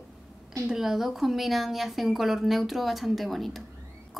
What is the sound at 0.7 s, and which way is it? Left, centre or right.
Speech, centre.